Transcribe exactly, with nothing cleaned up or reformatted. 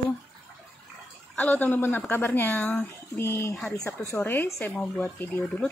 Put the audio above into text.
Halo teman-teman, apa kabarnya? Di hari Sabtu sore saya mau buat video dulu.